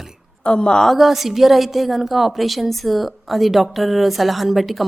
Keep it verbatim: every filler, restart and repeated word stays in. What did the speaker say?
బాగా సివియర్ అయితే కనుక ఆపరేషన్స్ అది డాక్టర్ సలహాను బట్టి.